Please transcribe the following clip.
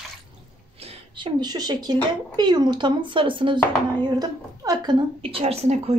Şimdi şu şekilde bir yumurtamın sarısını üzerine ayırdım. Akını içerisine koyuyorum.